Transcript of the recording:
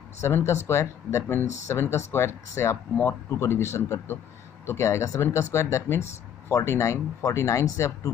7 का square, that means 7 का square से आप मॉड 2 को डिवीजन कर दो तो क्या आएगा, 7 का square that means 49, 49 से आप 2।